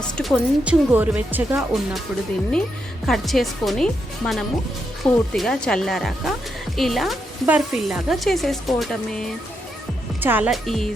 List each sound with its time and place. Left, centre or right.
0.0 s speech: centre
3.1 s speech: centre